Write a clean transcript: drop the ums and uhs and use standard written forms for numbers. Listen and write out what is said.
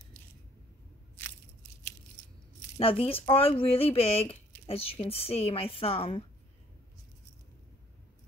Now these are really big, as you can see my thumb.